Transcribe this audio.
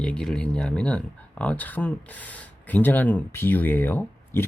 얘기를 했냐면은 참 굉장한 비유예요.